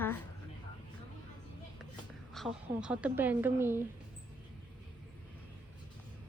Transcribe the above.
เขาของ counter brand ก็มี